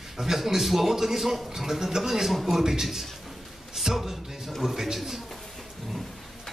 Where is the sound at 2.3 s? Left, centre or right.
Centre.